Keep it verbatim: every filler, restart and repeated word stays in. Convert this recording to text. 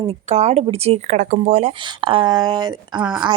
കാട് പിടിച്ച് കിടക്കും പോലെ.